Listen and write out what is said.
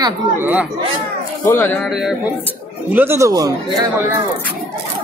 না, তুই দাদা খোল না, জানাটা জায়গায় খোল। খুলে তো দেবো আমি। এখানে বল, এখানে বল।